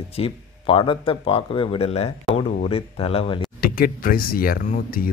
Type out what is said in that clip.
படத்தை பார்க்கவே விடலை. க்ரௌடு ஒரே தலைவலி. Ticket price 200.